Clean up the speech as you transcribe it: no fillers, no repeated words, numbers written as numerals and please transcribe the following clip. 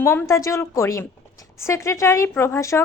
মমতাজুল করিম, secretary প্রভাষক।